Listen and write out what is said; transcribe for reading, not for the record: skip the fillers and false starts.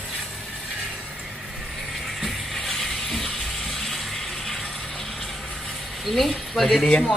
Ini spaghetti semua.